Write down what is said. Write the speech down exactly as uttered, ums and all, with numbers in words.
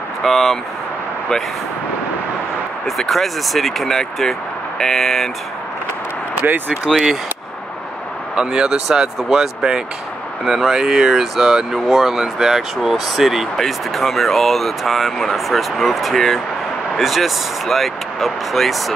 Um, wait. It's the Crescent City Connector, and basically on the other side's the West Bank, and then right here is uh, New Orleans, the actual city. I used to come here all the time when I first moved here. It's just like a place of